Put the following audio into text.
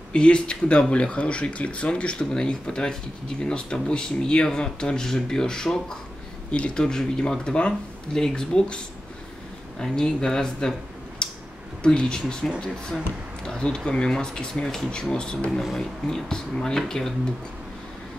Есть куда более хорошие коллекционки, чтобы на них потратить эти 98 евро. Тот же BioShock или тот же Ведьмак 2 для Xbox. Они гораздо приличнее смотрятся. А тут кроме маски смерти ничего особенного нет. Маленький артбук.